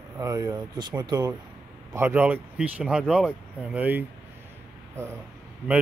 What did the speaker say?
I just went to Houston Hydraulic, and they